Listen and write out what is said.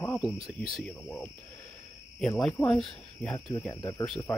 Problems that you see in the world. And likewise, you have to, again, diversify.